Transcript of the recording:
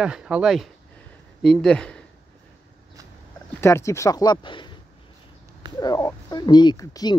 Алай инде тәртип саклап, ни киң.